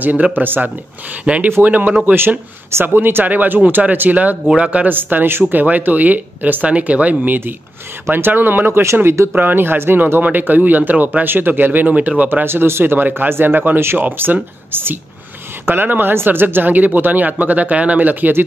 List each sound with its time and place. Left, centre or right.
0.0 s speech: right
1.2 s speech: right
1.6 s speech: right
2.1 s speech: right
4.8 s speech: right
8.1 s speech: right
10.2 s speech: right
12.3 s speech: right